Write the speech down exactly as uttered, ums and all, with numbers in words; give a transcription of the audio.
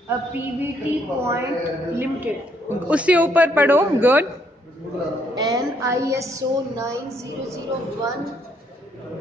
P V T point limited. उससे ऊपर पढ़ो। Good. N I S O nine zero zero one.